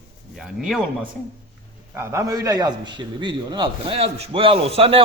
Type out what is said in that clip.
Yani niye olmasın? Adam öyle yazmış şimdi, videonun altına yazmış. Boyalı olsa ne